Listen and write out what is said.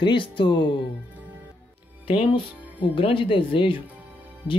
Cristo. Temos o grande desejo de